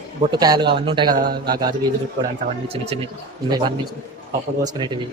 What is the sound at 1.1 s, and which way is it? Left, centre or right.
Speech, right.